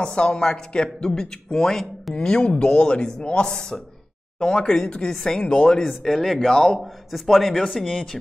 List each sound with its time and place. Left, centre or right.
0.0 s speech: left
2.1 s speech: left
5.9 s a man's voice: centre
6.8 s a man's voice: centre